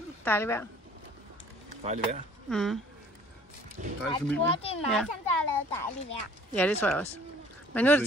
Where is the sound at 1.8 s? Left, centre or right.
Right.